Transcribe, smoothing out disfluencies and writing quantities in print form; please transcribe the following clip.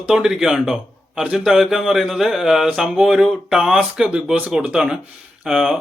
തകർത്തോണ്ടിരിക്കുകയാണ് കേട്ടോ. അർജുൻ തകർക്കുക എന്ന് പറയുന്നത് സംഭവം ഒരു task big boss കൊടുത്താണ്.